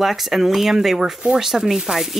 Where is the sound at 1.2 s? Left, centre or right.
Right.